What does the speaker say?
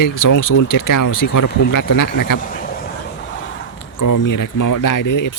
เลข 2079 ศีขรภูมิรัตนะนะครับ ก็มีอะไรก็มาได้เด้อ